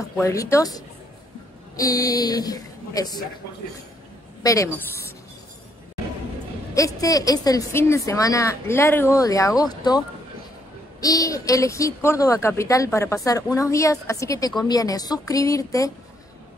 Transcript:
Pueblitos y eso. Veremos. Este es el fin de semana largo de agosto y elegí Córdoba Capital para pasar unos días, así que te conviene suscribirte.